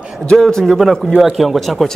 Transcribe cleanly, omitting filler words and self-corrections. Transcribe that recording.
Joel, tungependa kujua kiwango chako cha